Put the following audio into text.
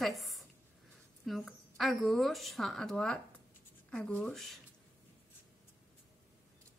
Tresse. Donc à gauche, enfin à droite, à gauche.